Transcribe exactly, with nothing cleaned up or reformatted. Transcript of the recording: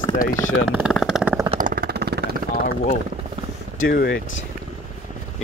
Station, and I will do it.